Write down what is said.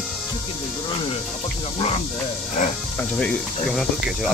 새끼인데 이거를 앞바퀴가 올라가면 돼. 아, 저 영상 끌게요. 제가.